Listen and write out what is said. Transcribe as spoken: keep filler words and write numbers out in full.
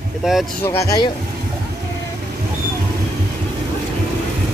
Kita susul kakak yuk.